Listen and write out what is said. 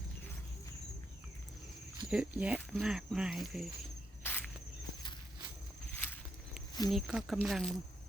เยอะแยะมากมายเลย อันนี้ก็กำลัง